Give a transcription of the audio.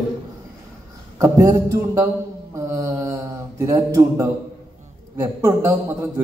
കപ്പ്യാരറ്റും ഉണ്ടാവും, തിരാറ്റും ഉണ്ടാവും. ഇത് എപ്പോഴുണ്ടാവും മാത്രം.